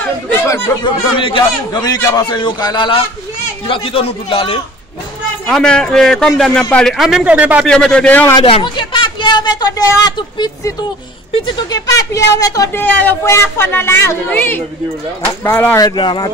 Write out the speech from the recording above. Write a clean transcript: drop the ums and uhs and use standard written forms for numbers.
Dominiken pa fè yo kay la la, li va kite nou tout la ale. Ah men, kòm dam nan pale, ah menm ke w gen papye yo mete w deyò, madanm. Ou gen papye yo mete w deyò a tout pitit ou. Pitit ou gen papye yo mete w deyò, yo voye afè w nan lari. Ah, bagay la rèd la.